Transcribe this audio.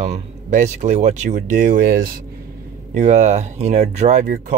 Basically what you would do is you drive your car.